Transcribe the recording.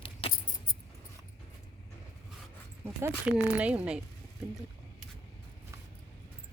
ఇంకా చిన్నవి ఉన్నాయి పిందెలు.